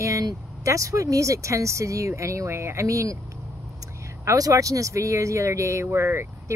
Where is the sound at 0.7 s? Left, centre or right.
Right.